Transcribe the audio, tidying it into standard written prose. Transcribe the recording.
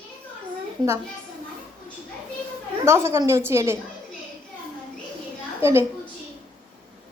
இந்தா, தோசை கரண்டி வச்சு எடு எடு.